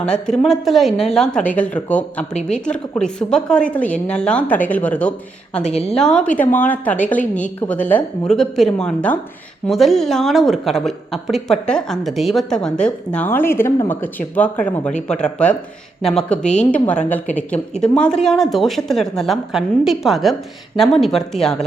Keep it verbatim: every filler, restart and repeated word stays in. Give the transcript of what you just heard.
திருமணத்தில் என்னெல்லாம் தடைகள் இருக்கோ, அப்படி வீட்டில் இருக்கக்கூடிய சுப காரியத்தில் என்னெல்லாம் தடைகள் வருதோ, அந்த எல்லா விதமான தடைகளை நீக்குவதில் முருகப்பெருமான் தான் முதலான ஒரு கடவுள். அப்படிப்பட்ட அந்த தெய்வத்தை வந்து நாளைய தினம் நமக்கு செவ்வாய்க்கிழமை வழிபடுறப்ப நமக்கு வேண்டும் வரங்கள் கிடைக்கும். இது மாதிரியான தோஷத்தில் இருந்தெல்லாம் கண்டிப்பாக நம்ம நிவர்த்தி ஆகலாம்.